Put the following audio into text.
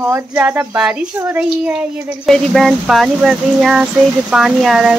बहुत ज़्यादा बारिश हो रही है। ये देखो मेरी बहन पानी भर रही है यहाँ से, जो पानी आ रहा है।